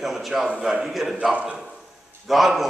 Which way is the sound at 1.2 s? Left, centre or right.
Centre.